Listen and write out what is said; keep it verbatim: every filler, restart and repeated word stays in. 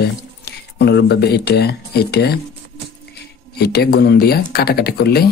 অনুরূপভাবে এটা এটা এটা গুণন দিয়ে কাটাকাটি করলে।